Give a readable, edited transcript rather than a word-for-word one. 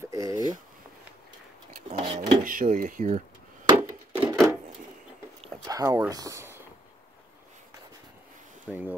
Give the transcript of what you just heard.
Let me show you here a power thing.